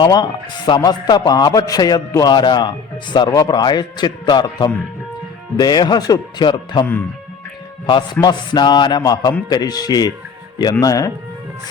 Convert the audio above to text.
മമ സമസ്ത പാപക്ഷയദ്വാര സർവപ്രായശ്ചിത്താർത്ഥം ദേഹശുദ്ധ്യർത്ഥം ഭസ്മസ്നാനമഹം കരിഷ്യേ എന്ന്.